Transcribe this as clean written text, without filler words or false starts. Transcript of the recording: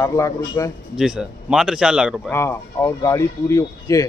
4 लाख रुपए। जी सर, मात्र 4 लाख रुपए। हाँ, और गाड़ी पूरी ओके।